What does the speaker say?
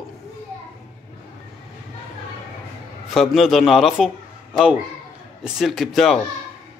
فبنقدر نعرفه، أو السلك بتاعه.